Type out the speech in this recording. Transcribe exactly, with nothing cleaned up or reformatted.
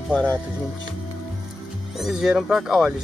Barato, gente. Eles vieram pra cá. Olha,